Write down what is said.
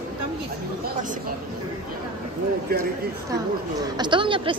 Там есть. Спасибо. Ну, теоретически Так. можно. А что вы меня просили?